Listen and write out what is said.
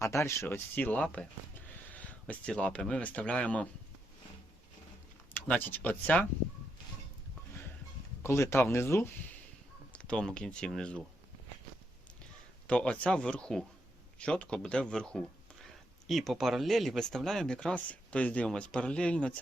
А далі ось ці лапи ми виставляємо. Значить, оця, коли та внизу, в тому кінці внизу, то оця вверху, чітко буде вверху. І по паралелі виставляємо якраз, тобто дивимось, паралельно.